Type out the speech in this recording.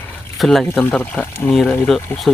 Fill ಆಗೈತೆ ಅಂತ ಅರ್ಥ. ನೀರು ಇದು ಉಸುಬು.